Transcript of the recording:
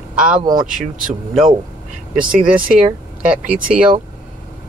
I want you to know. You see this here? That PTO?